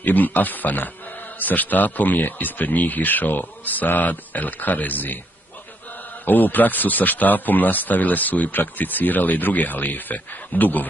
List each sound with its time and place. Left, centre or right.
0.0 s speech: left
6.2 s speech: left